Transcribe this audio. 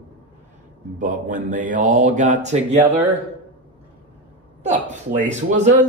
But when they all got together, the place was a